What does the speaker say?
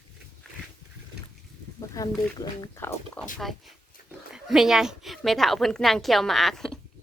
บ่คำดีกวนเขากองไฟ แม่ใหญ่แม่เฒ่าเพิ่นนั่งเคี่ยวหมาก